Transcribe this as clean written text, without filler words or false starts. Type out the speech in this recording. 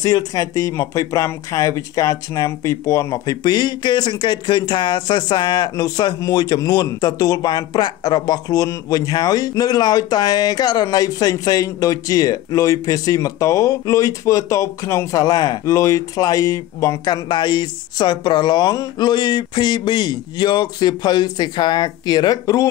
សៀលថ្ងៃទី25ខែវិច្ឆិកាឆ្នាំ2022 គេសង្កេតឃើញថាសិស្សានុសិស្សមួយចំនួនទទួលបានប្រាក់របស់ខ្លួនវិញហើយ នៅឡើយតែករណីផ្សេងៗដូចជាលុយភេស៊ីម៉ូតូ លុយធ្វើតូបក្នុងសាលា លុយថ្លៃបង្កាន់ដៃសិស្សប្រឡង លុយ PB យកសៀវភៅសិក្ខាគារឹក រួម។